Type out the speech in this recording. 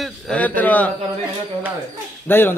Te lo va. Dale.